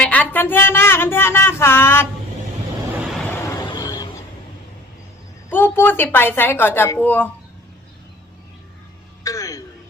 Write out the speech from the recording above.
ไปอัดคันแท่หน้า คันแท่หน้าขาด ปู่สิไปไสก่อจ้ะปู่ อืม